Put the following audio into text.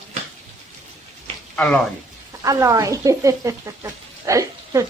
อร่อย อร่อย.